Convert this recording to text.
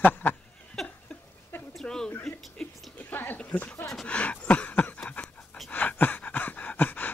What's wrong? He keeps looking.